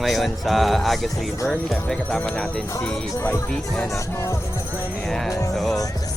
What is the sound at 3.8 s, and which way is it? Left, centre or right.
Speech, left.